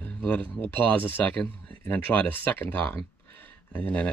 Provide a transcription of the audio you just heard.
We'll pause a second and then try it a second time. And then